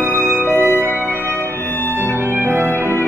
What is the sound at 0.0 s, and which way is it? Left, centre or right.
Music, right.